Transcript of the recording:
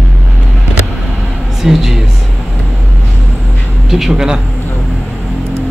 CGS. ټیک شو که نه؟